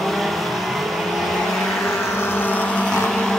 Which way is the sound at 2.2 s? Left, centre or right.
Left.